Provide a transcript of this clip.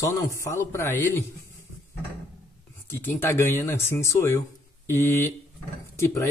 Só não falo pra ele que quem tá ganhando assim sou eu. E que pra